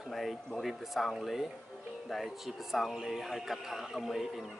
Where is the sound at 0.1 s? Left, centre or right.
Centre.